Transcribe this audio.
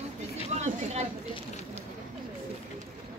Vous puissiez voir l'intégralité.